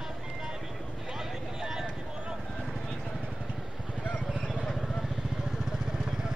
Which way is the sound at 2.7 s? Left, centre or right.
Left.